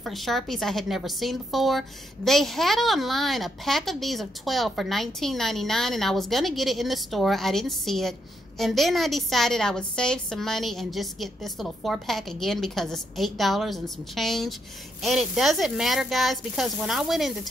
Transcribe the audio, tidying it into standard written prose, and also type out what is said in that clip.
Sharpies I had never seen before. They had online a pack of these of 12 for $19.99, and I was going to get it in the store. I didn't see it. And then I decided I would save some money and just get this little 4-pack again because it's $8 and some change. And it doesn't matter, guys, because when I went into